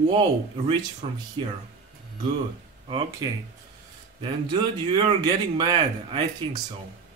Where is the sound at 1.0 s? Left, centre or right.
Right.